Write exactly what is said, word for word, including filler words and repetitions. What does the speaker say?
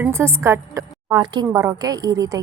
Princess cut marking ಬರೋಕ್ಕೆ ಈ ರೀತಿ.